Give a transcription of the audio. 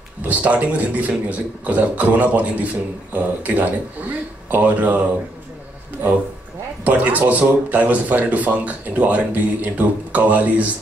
Starting with Hindi film music, because I've grown up on Hindi film के गाने, और but it's also diversified into funk, into R&B, into qawwalis.